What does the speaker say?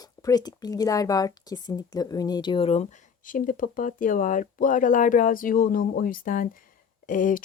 Pratik bilgiler var. Kesinlikle öneriyorum. Şimdi papatya var. Bu aralar biraz yoğunum. O yüzden.